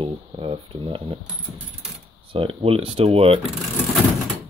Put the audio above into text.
Earthed and that in it. So will it still work?